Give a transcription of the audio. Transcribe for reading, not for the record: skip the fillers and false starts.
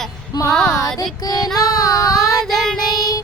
மாதுக்கு நாதனை.